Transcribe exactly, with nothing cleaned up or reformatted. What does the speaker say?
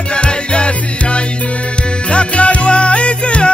Etereire cira-inĩ. Ndakarua.